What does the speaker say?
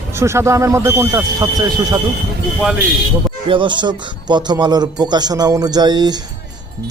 সুস্বাদু আমের মধ্যে কোনটা সবচেয়ে সুস্বাদু? গোপালি। প্রিয় দর্শক, প্রথম আলোর প্রকাশনা অনুযায়ী।